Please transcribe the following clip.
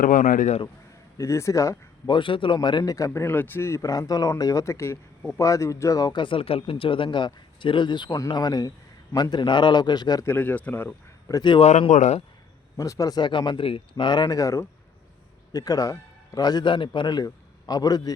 చంద్రబాబు నాయుడు గారు. ఈ దిశగా భవిష్యత్తులో మరిన్ని కంపెనీలు వచ్చి ఈ ప్రాంతంలో ఉన్న యువతకి ఉపాధి, ఉద్యోగ అవకాశాలు కల్పించే విధంగా చర్యలు తీసుకుంటున్నామని మంత్రి నారా లోకేష్ గారు తెలియజేస్తున్నారు. ప్రతి వారం కూడా మున్సిపల్ శాఖ మంత్రి నారాయణ గారు ఇక్కడ రాజధాని పనులు అభివృద్ధి.